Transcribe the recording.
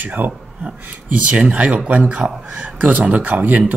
时候啊，以前还有关考，各种的考验都。